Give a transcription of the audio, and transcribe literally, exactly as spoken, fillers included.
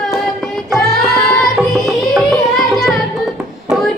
जाती है जब।